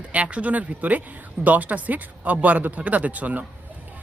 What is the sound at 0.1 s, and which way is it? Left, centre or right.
Speech, right.